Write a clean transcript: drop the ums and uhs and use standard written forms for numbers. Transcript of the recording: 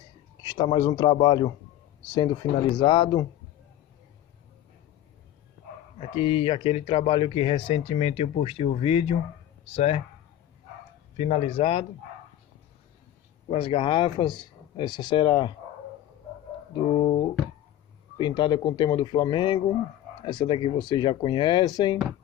Aqui está mais um trabalho sendo finalizado. Aqui aquele trabalho que recentemente eu postei o vídeo, certo? Finalizado. Com as garrafas. Essa será do pintada com o tema do Flamengo. Essa daqui vocês já conhecem.